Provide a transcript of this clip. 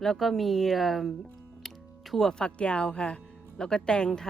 แล้วก็มี ถั่วฝักยาวค่ะ แล้วก็แตงไทย